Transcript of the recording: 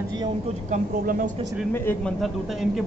जी है, उनको कम प्रॉब्लम है, उसके शरीर में एक मंत्र होता है, इनके।